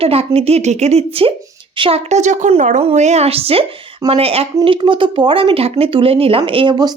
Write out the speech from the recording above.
ঢাকনি দিয়ে ঢেকে দিচ্ছি। শাকটা যখন নরম হয়ে আসছে, মানে 1 মিনিট মতো পর আমি ঢাকনি তুলে নিলাম। এই অবস্থা।